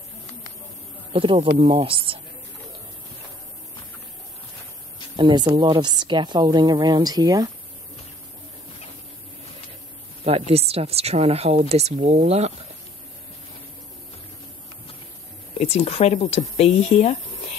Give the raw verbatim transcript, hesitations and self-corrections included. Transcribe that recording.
Look at all the moss. And there's a lot of scaffolding around here. Like this stuff's trying to hold this wall up. It's incredible to be here.